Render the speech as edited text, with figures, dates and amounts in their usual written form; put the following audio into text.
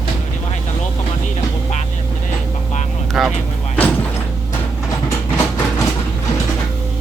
นี่ว่าให้ slope ประมาณนี้นะโคนปานเนี่ยจะได้บางๆหน่อย ครับ แห้งไวๆ